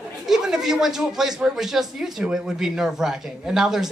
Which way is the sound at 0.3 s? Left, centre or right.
Centre.